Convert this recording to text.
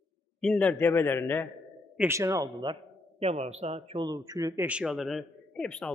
Bindiler develerine, eşlerini aldılar. Ne varsa çoluk, çocuk eşyalarını hepsini aldılar.